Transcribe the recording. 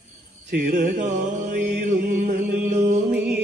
ചിറകായിരുന്നല്ലോ നീ.